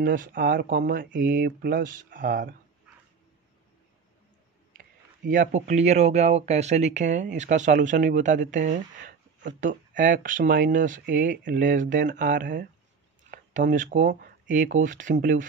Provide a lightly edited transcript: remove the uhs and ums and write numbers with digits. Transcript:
Minus r comma a plus r. ये आपको clear हो गया होगा कैसे लिखे हैं, इसका सॉल्यूशन भी बता देते हैं। तो x minus a less than r है, तो हम इसको a को सिंपली उस